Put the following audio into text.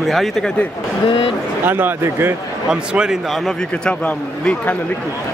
How you think I did? Good. I know I did good. I'm sweating though. I don't know if you could tell, but I'm kind of leaky.